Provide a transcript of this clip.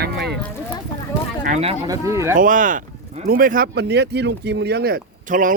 ไม่ อาบน้ำคนละที่แล้ว เพราะว่ารู้ไหมครับวันนี้ที่ลุงจิมเลี้ยงเนี่ยฉลอง